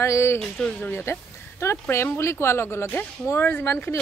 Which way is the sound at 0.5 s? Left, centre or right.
Centre.